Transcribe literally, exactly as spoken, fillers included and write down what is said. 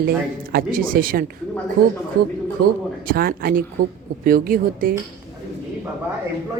आजचे सेशन खूप खूप खूप छान आणि खूप उपयोगी होते. मी बाबा एम्प्लॉई.